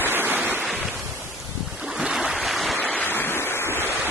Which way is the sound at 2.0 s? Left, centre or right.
Centre.